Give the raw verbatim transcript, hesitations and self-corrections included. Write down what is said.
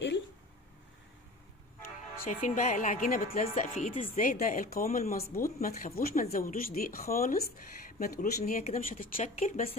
شايفين بقى العجينة بتلزق في ايدي إزاي؟ ده القوام المظبوط، ما تخافوش، ما تزودوش دقيق خالص، ما تقولوش ان هي كده مش هتتشكل، بس.